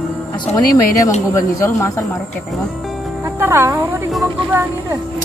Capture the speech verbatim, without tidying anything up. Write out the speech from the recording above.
Asong ini maida manggobangi jol masal maruk kepengon. Atara ora di gobang-gobangi dah.